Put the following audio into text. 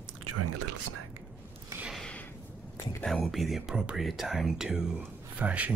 Enjoying a little snack. I think that will be the appropriate time to fashion.